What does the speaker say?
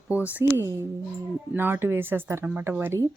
పోసి నాటు వేసేస్తారనమాట వరి.